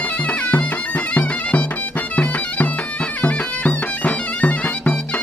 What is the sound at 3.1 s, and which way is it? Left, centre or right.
Bagpipes, left.